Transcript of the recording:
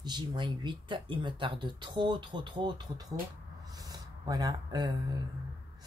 J-8, il me tarde trop, trop, trop, trop, trop. Voilà.